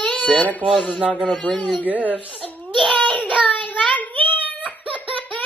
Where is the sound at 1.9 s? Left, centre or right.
Right.